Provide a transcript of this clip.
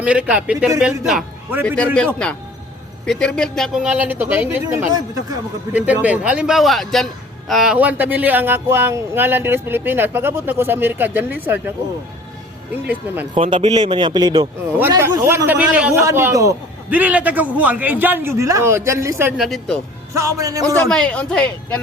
Amerika, Peter Belt na. Peter Wala Peter Belt na. Peter Belt na akong ngalan nito kay English naman. Peter Belt. Halimbawa, Jan Juan Tabili ang ako ang ngalan diri sa Pilipinas. Pag-abot na ko sa Amerika, John Lizard ako. English naman. Juan Tabile man yung apelyido. Oh, Juan Tabili ang ako. Juan dito. Dili lang taga Juan kay Jan gyud nila. Oh, John Lizard na dito. Sa man na nimo Unsa may unsay.